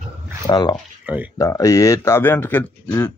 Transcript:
Olha lá. Aí. Tá, e tá vendo que